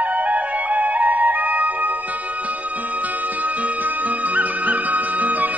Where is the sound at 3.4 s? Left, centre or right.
Right.